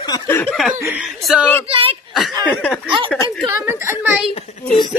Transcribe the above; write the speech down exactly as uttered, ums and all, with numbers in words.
So, Like, um, and comment on my two.